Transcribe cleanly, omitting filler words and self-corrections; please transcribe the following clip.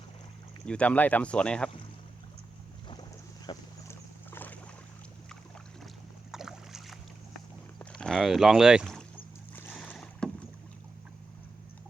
อยู่ตามไร่ตามสวนนะครับ ครับ เออลองเลย